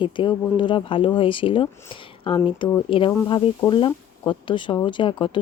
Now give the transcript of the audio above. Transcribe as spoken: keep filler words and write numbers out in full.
খেতেও বন্ধুরা ভালো হয়েছিল। আমি তো এরকমভাবে করলাম, কত সহজে আর কত।